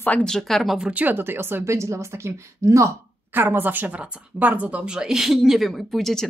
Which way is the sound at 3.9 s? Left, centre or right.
Right.